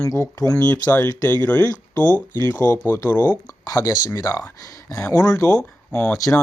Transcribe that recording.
한국 독립사 일대기를 또 읽어보도록 하겠습니다. 오늘도 지난